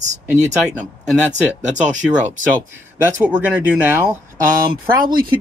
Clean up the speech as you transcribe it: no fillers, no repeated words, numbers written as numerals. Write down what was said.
And you tighten them, and that's it. That's all she wrote. So that's what we're going to do now. Probably could